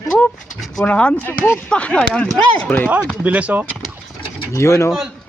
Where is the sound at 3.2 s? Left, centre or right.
Right.